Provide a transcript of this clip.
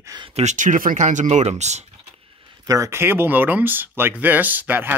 There's two different kinds of modems. There are cable modems like this that